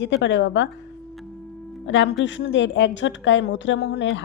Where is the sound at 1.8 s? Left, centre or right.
Left.